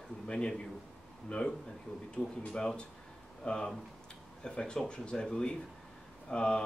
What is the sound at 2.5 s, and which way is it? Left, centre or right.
Speech, centre.